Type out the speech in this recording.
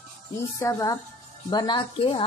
ये सब आप बना के।